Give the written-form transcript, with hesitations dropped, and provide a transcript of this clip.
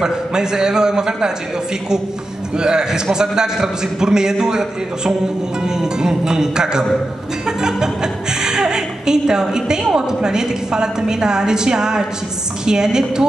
Mas é uma verdade, eu fico... Responsabilidade traduzido por medo, eu sou um cagão. Então, e tem um outro planeta que fala também da área de artes, que é Netuno.